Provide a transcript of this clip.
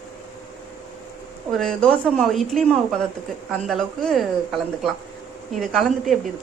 ஒரு தோசை மாவு, இட்லி மாவு பதத்துக்கு அந்த அளவுக்கு கலந்துக்கலாம். இது கலந்துட்டு எப்படி இருக்கு.